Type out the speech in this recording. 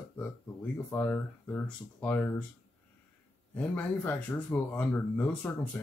That the League of Fire, their suppliers, and manufacturers will under no circumstance.